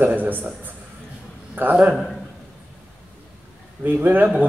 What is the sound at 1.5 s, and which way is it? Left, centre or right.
Speech, right.